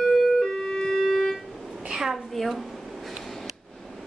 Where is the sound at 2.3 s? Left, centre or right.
Centre.